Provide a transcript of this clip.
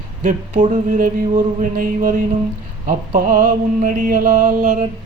வெப்பொடு விரவி ஒரு வினை வரினும் அப்பா உன்னடியலால்.